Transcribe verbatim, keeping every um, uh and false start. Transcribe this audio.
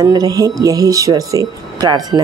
रहे, यही ईश्वर से प्रार्थना।